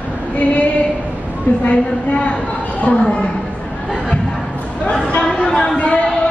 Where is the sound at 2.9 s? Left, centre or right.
Left.